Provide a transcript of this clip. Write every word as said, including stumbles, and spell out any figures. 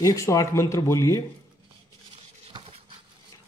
एक सौ आठ मंत्र बोलिए।